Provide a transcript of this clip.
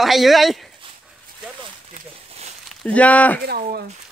Hay dữ vậy. Dạ.